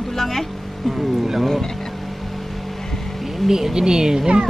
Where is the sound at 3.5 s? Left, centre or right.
Centre.